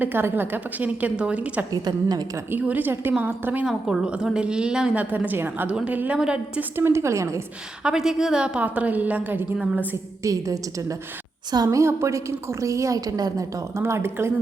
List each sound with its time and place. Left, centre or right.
0.0 s a woman's voice: right
1.7 s a woman's voice: right
2.5 s a woman's voice: right
3.7 s a woman's voice: centre
5.0 s a woman's voice: right
6.6 s a woman's voice: right
7.9 s a woman's voice: centre
10.2 s a woman's voice: right
11.8 s a woman's voice: right